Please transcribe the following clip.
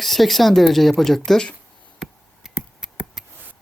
80 derece yapacaktır.